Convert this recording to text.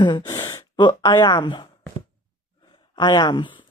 But I am.